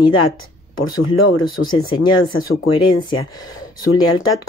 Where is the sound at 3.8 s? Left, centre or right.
Left.